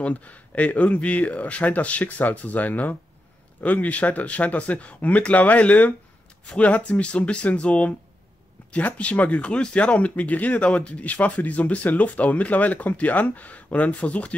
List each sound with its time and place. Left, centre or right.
0.0 s speech: left